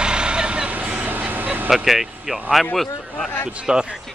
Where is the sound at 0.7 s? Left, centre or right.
Right.